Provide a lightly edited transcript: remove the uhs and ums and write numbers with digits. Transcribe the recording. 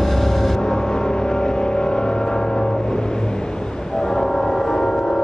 (no speech)